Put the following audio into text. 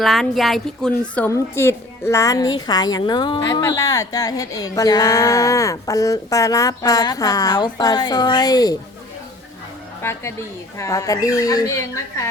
ร้านยายพิกุลสมจิต ร้านนี้ขายอย่างเนาะ ขายปลาร้าจ้าเฮ็ดเอง ปลาร้าปลาร้าปลาขาวปลาสร้อย ปลากระดีค่ะ ปลากระดี ทำเองนะคะ